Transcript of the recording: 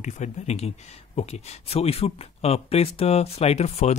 Notified by ringing. Okay, so if you press the slider further.